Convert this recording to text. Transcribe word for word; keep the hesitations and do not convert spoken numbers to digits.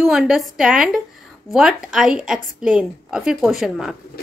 You understand what I explain, और फिर question mark.